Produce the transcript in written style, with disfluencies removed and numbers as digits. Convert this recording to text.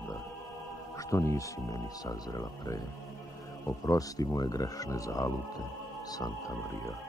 Što nisi meni sazrela pre? Oprosti moje grešne zalute, Santa Maria.